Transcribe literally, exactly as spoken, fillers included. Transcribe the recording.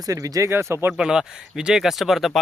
சரி விஜய்க்காக சப்போர்ட் பண்ணவா, விஜய் கஷ்டப்படுறத.